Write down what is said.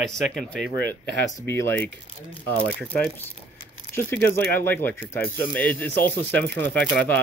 My second favorite has to be like electric types, just because like I like electric types. It also stems from the fact that I thought.